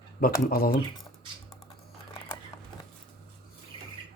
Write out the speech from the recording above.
Bakın alalım.